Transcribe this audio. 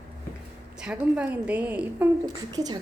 작은 방인데 이 방도 그렇게